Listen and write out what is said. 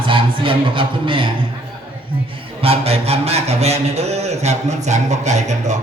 สางเซียนบอกครับคุณแม่ ผ่านไปผ่านมากกับแวะเด้อครับนนสังบ่ไก่กันดอก